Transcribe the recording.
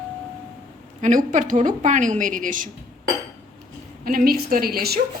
અને ઉપર થોડુંક પાણી ઉમેરી દઈશું અને મિક્સ કરી લઈશું.